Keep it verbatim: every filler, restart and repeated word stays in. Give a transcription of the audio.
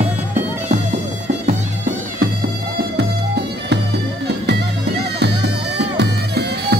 (no speech)